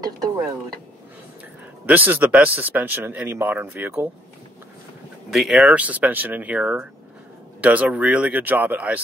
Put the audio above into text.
Of the road. This is the best suspension in any modern vehicle. The air suspension in here does a really good job at